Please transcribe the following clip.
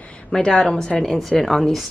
My dad almost had an incident on these